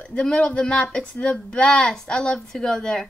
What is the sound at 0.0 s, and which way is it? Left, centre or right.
A woman's voice, centre.